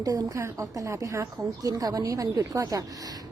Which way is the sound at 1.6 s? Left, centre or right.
Right.